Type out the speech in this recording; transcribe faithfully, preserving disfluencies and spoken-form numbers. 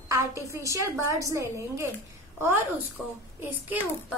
Artificial birds ले लेंगे और उसको इसके ऊपर।